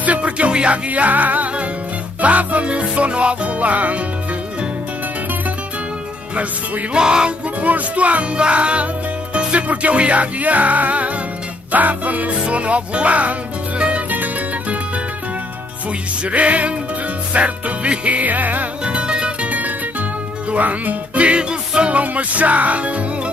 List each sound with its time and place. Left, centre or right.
0.0 s music: right
6.3 s music: right
7.6 s music: right
14.1 s music: right
16.3 s music: right
18.9 s music: centre